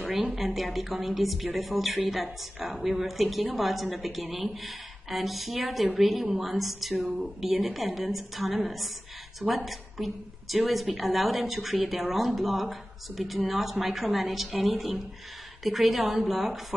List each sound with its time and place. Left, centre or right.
0.0 s speech: right
0.4 s a woman's voice: centre